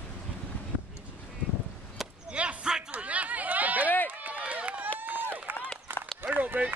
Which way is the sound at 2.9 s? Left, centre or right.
Right.